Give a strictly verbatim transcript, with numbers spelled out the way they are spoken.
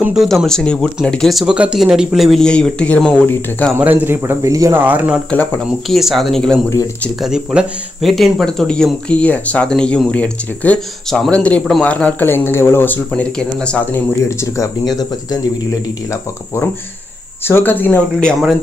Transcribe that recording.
Welcome to Tamil Cinewood. நடிகர் சிவகார்த்திகேயன் நடிப்பில் வெளியாகி வெற்றிகரமாக ஓடிட்டு இருக்க அமரன் திரைப்படம் வெளியான ஆறு நாட்களாக பல முக்கிய சாதனைகளை முறியடிச்சிருக்கு. அதே போல் வேட்டையன் படத்துடைய முக்கிய சாதனையும் முறியடிச்சிருக்கு. ஸோ அமரன் திரைப்படம் ஆறு நாட்கள் எங்கெங்கே எவ்வளோ வசூல் பண்ணியிருக்கு, என்னென்ன சாதனை முறியடிச்சிருக்கு அப்படிங்கிறத பற்றி தான் இந்த வீடியோவில் டீட்டெயிலாக பார்க்க போகிறோம். சிவகார்த்திகேயன் அவர்களுடைய அமரன்.